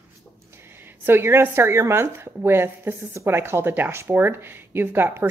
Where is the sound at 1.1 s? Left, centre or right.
Right.